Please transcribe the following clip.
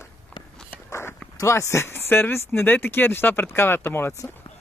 Това е сервис, не дай такива неща пред камерата, моля се.